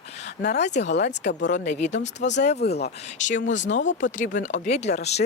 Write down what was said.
Наразі голландське оборонне відомство заявило, що йому знову потрібен об'єкт для розширення.